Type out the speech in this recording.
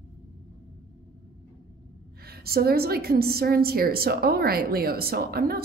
So there's like concerns here. So, all right, Leo. So I'm not